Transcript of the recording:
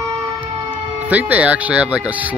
I think they actually have like a